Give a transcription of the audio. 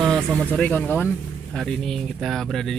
Selamat sore kawan-kawan. Hari ini kita berada di